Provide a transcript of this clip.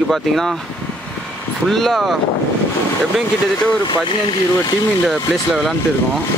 பார்த்தீங்கன்னா ஃபுல்லாக எப்படியும் கிட்டத்தட்ட ஒரு 15-20 டீம் இந்த பிளேஸில் விளாண்டுட்டு இருக்கோம்.